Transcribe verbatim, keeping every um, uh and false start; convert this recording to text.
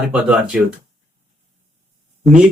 మారిపోద్ది వారి జీవితం. నీ.